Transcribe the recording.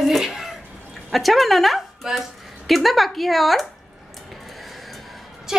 अच्छा बना ना? बस। कितना बाकी है और?